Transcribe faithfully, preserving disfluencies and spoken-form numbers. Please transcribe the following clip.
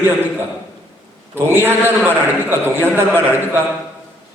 합니까? 동의한다는 말 아닙니까? 동의한다는 말 아닙니까?